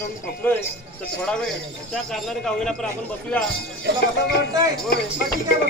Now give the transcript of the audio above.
थकलोय, तर थोडा वेळ त्या कारणाने का होईना पण आपण बसूया. तुला बसायचं वाटतंय? होय. मग ठीक आहे.